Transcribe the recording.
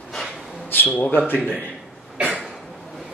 ശോകത്തിന്റെ.